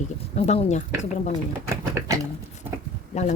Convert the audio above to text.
Ang bango niya. Sobrang bango niya. Ayan. Lang lang.